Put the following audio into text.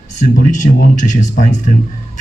Symbolicznie łączę się z Państwem.